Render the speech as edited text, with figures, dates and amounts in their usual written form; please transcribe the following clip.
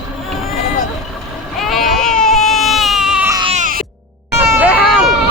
Rehan.